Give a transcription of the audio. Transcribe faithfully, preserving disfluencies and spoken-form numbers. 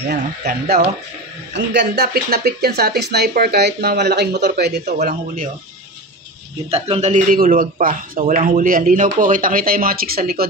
Ayan oh, ganda oh. Ang ganda, pit na pit yan sa ating sniper kahit na malalaking motor pwede ito. Walang huli oh. Yung tatlong daliri ko, luwag pa. So walang huli. Ang linaw po, kitang-kita yung mga chicks sa likod.